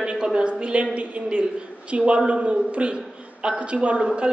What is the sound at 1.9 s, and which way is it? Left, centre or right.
A woman's voice, right.